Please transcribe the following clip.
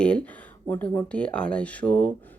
তেল মোটামুটি 250।